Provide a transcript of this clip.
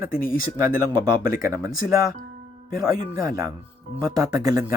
At iniisip nga nilang mababalikan naman sila, pero ayun nga lang, matatagalan nga.